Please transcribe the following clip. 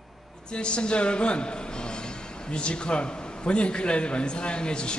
ETN 시청자 여러분, 뮤지컬 보니 앤 클라이드 많이 사랑해 주시고.